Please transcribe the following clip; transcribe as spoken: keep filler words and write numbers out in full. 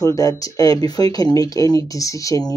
That uh, before you can make any decision.